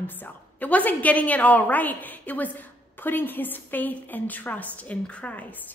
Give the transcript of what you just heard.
Himself. It wasn't getting it all right. It was putting his faith and trust in Christ.